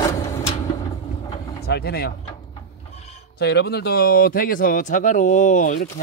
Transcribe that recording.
잘 되네요. 자, 여러분들도 댁에서 자가로 이렇게.